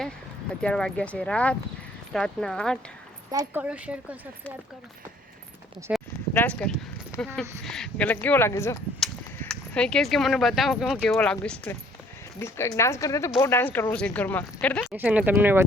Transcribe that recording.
અત્યારે વાગ્યા છે રાતના 8. લાઈક કરો, શેર કરો, સબસ્ક્રાઇબ કરો. ડાન્સ કર. એટલે કેવો લાગે છે? અહીં કહીશ કે મને બતાવો કે હું કેવો લાગીશ. ડાન્સ કરતે તો બહુ ડાન્સ કરવું છે ઘરમાં. કરતા છે ને તમને.